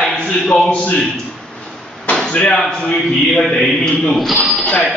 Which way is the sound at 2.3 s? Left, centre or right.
Centre.